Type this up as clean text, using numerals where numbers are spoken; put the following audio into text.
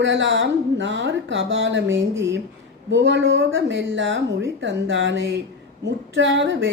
குழலாம் நாறு கபாலமேந்தி புவலோகமெல்லாம் மொழி தந்தானை முற்றாத.